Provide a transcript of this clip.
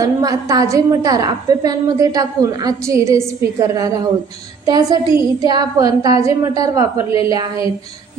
ताजे मटार आप्पे पॅनमध्ये टाकून आजची रेसिपी करणार आहोत. त्यासाठी इथे आपण ताजे मटार वापरलेले आहेत.